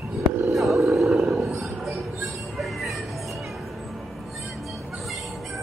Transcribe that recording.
No.